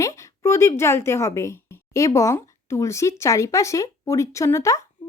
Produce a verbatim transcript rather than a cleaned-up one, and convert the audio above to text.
প্রদীপ জ্বালতে হবে এবং তুলসীর চারিপাশে পরিচ্ছন্নতা।